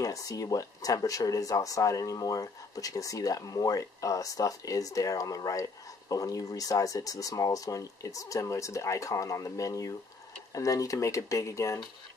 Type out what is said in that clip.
Can't see what temperature it is outside anymore, but you can see that more stuff is there on the right. But when you resize it to the smallest one, it's similar to the icon on the menu. And then you can make it big again.